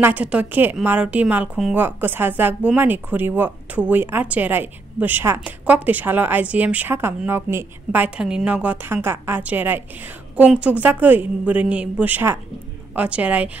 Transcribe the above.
Naithotok khe Maruti malkhungo kwsajak bumani khurio thuwi a cherai bwsa. Koktisalo IgM sakam nokni baithangni nogo thangkha a cherai. Kung chukjagwi bwrwini bwsa o cherai.